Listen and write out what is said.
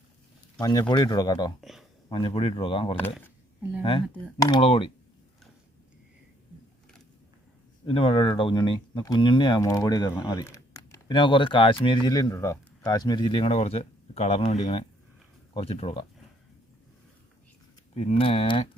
മഞ്ഞപ്പൊടി ഇട്ട് കൊടുക്കാം കേട്ടോ. മഞ്ഞപ്പൊടി ഇട്ട് കൊടുക്കാം കുറച്ച്. ഇനി മുളക് പൊടി. ഇതിന്റെ മുളക് പൊടി കേട്ടോ കുഞ്ഞുണ്ണി. ഇന്ന് കുഞ്ഞുണ്ണിയാണ് മുളക് പൊടി കയറണം മതി. പിന്നെ കുറച്ച് കാശ്മീരി ചില്ലി ഉണ്ട് കേട്ടോ. കാശ്മീരി ചില്ലിയും കൂടെ കുറച്ച് കളറിന് വേണ്ടി ഇങ്ങനെ കുറച്ചിട്ട് കൊടുക്കാം. പിന്നെ.